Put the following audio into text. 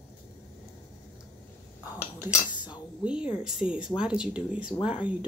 Oh, this is so weird, sis. Why did you do this? Why are you